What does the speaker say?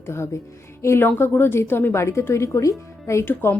হবে। এই লঙ্কা গুঁড়ো যেহেতু আমি বাড়িতে তৈরি করি, তাই একটু কম।